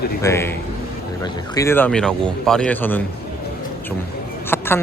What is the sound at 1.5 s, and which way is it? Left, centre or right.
Speech, centre.